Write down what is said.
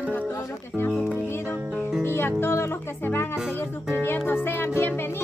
A todos los que se han suscribido y a todos los que se van a seguir suscribiendo, sean bienvenidos.